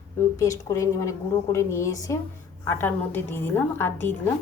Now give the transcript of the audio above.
Paste করে মানে গুঁড়ো করে নিয়ে এসে আটার মধ্যে দিয়ে দিলাম। আর দিয়ে দিলাম।